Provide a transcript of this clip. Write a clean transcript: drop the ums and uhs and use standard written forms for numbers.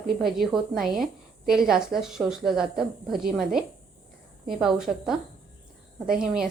आपली भजी होत नाही आहे, तेल जास्त शोषलं जातं भजीमध्ये, तुम्ही पाहू शकता. आता हे मी.